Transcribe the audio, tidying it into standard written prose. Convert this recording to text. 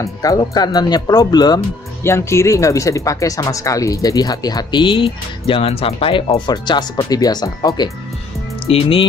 Kalau kanannya problem, yang kiri nggak bisa dipakai sama sekali. Jadi hati-hati, jangan sampai overcharge seperti biasa. Oke, ini.